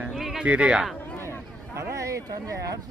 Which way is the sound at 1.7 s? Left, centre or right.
Right.